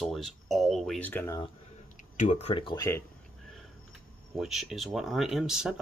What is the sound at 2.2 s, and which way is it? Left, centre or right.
Speech, left.